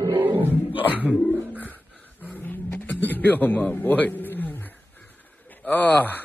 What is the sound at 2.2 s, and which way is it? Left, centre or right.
Roaring cats, left.